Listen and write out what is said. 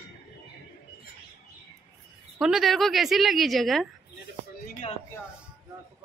उन्होंने तेरे को कैसी लगी जगह?